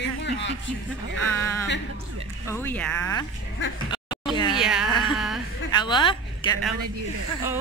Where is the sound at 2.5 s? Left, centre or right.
Centre.